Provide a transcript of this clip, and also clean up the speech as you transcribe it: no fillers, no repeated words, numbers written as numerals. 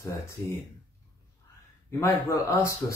13. You might well ask yourself,